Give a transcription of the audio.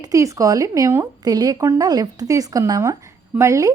తీసుకోవాలి. మేము తెలియకుండా లెఫ్ట్ తీసుకున్నామా, మళ్ళీ.